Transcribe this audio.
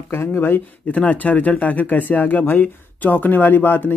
कहेंगे भाई इतना अच्छा रिजल्ट आखिर कैसे आ गया, भाई चौंकने वाली बात नहीं।